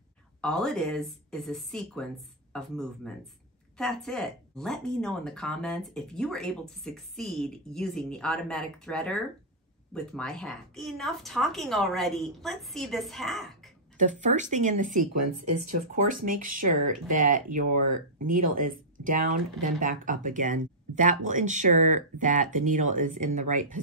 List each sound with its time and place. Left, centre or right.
0.4 s speech: centre
13.9 s speech: centre
16.3 s speech: right